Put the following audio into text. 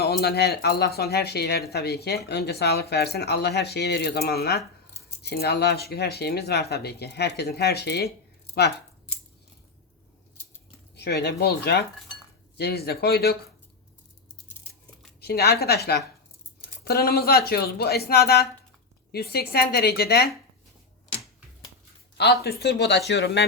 Ondan Allah son her şeyi verdi tabii ki. Önce sağlık versin. Allah her şeyi veriyor zamanla. Şimdi Allah'a şükür her şeyimiz var tabii ki. Herkesin her şeyi var. Şöyle bolca ceviz de koyduk. Şimdi arkadaşlar, fırınımızı açıyoruz. Bu esnada 180 derecede alt üst turboda açıyorum ben.